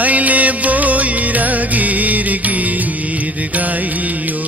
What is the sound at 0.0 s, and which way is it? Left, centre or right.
Music, right.